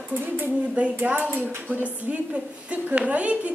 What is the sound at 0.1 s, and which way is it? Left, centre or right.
Speech, right.